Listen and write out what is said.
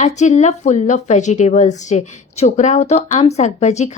આ chilla full of vegetables છે. છોકરાઓ તો આમ શાકભાજી.